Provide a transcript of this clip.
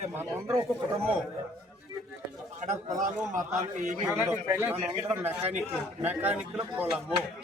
మనమందరం ఒక కుటుంబం. ఇక్కడ కులాలు మతాలు ఏమీ ఉండవు. మనందరం మెకానిక్ల కులము.